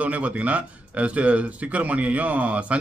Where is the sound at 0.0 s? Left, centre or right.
Right.